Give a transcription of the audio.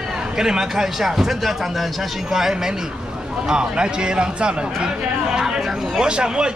给你们看一下，真的长得很像西瓜，哎，美女啊，来接人照冷听。我想问。